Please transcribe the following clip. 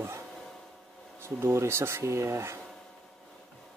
صدوري صفيح.